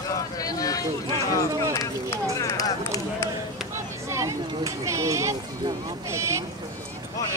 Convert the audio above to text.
I'm gonna take my shirt off and get a